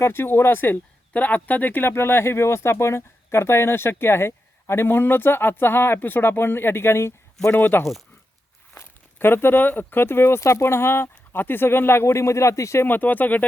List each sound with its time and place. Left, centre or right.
0.0 s speech: left
1.1 s speech: left
1.9 s speech: left
7.5 s speech: left
9.1 s speech: left
10.4 s speech: left
12.8 s speech: left